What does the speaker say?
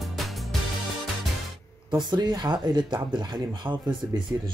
تصريح عائلة عبد الحليم حافظ بسيرة.